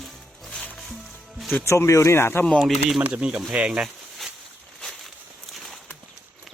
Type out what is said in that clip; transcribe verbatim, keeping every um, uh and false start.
จุดชมวิวนี่นะถ้ามองดีๆ มันจะมีกำแพงได้